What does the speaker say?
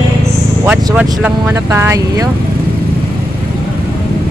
Watch watch lang muna tayo.